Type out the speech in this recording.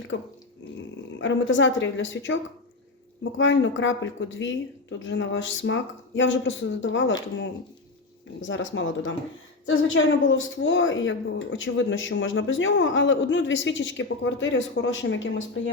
Кілька ароматизаторів для свічок. Буквально крапельку дві, тут вже на ваш смак. Я вже просто додавала, тому зараз мало додам. Це, звичайно, баловство, і якби очевидно, що можна без нього, але одну-дві свічечки по квартирі з хорошим якимось приємним.